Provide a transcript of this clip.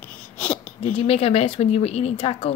Did you make a mess when you were eating tacos?